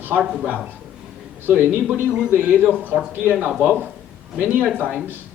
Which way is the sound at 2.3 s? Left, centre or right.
Centre.